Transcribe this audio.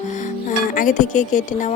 আগে থেকে কেটে নেওয়া।